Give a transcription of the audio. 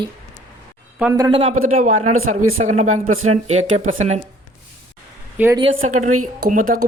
12:48 Varanad service സഹകരണ bank president AK Prasannan, ADS secretary Kummatha.